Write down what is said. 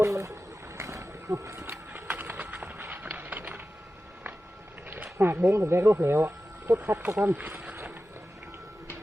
หากบงถึงแรกลูกแล้วอะโคตรคัดเขากัน